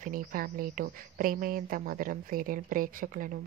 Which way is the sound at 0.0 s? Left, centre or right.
Right.